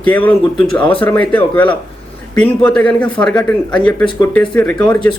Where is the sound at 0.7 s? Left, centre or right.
Left.